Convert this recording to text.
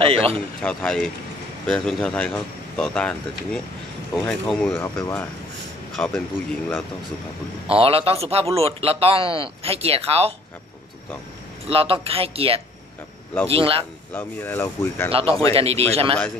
เป็นชาวไทยประชาชนชาวไทยเขาต่อต้านแต่ทีนี้ผมให้ข้อมูลเขาไปว่าเขาเป็นผู้หญิงเราต้องสุภาพบุรุษ อ๋อเราต้องสุภาพบุรุษเราต้องให้เกียรติเขา ครับผมถูกต้อง เราต้องให้เกียรติ ครับเรา ยิ่งลักษณ์ เรามีอะไรเราคุยกัน เราต้องคุยกันดีๆใช่ไหม ทำร้ายซึ่ง